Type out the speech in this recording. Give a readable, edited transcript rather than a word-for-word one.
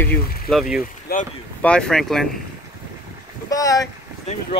You. Love you. Love you. Bye, Franklin. Bye-bye. His name is